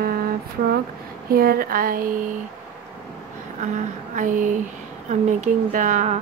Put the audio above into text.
Frock. Here I am making the